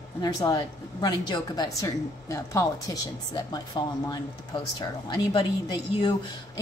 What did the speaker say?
And there's a running joke about certain politicians that might fall in line with the post turtle. Anybody that you